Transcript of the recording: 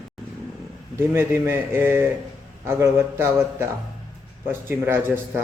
ધીમે ધીમે એ આગળ વધતા વધતા પશ્ચિમ રાજસ્થાન.